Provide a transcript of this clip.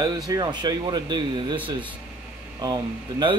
Nose here, I'll show you what I do. This is the nose.